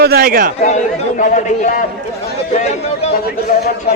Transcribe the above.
জায়গা।